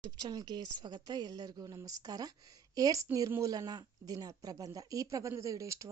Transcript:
YouTube ಚಾನಲ್ಗೆ ಸ್ವಾಗತ. ಎಲ್ಲರಿಗೂ ನಮಸ್ಕಾರ. ಏಡ್ಸ್ ನಿರ್ಮೂಲನಾ ದಿನ ಪ್ರಬಂಧ. ಈ ಪ್ರಬಂಧದ ವಿಡಿಯೋ ಇಷ್ಟ.